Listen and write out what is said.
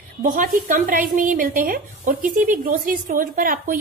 बहुत ही कम प्राइस में ये मिलते हैं और किसी भी ग्रोसरी स्टोर पर आपको।